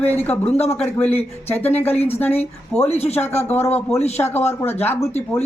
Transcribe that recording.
వేదిక బృందం అక్కడికి వెళ్ళి చైతన్యం కలిగించిందని, పోలీసు శాఖ గౌరవ పోలీసు శాఖ వారు కూడా జాగృతి పోలీసు.